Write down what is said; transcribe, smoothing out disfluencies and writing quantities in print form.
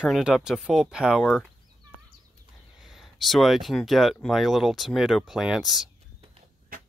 Turn it up to full power so I can get my little tomato plants.